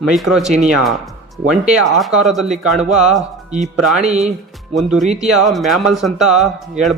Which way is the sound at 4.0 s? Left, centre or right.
Right.